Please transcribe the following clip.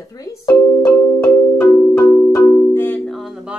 Threes. Then on the bottom.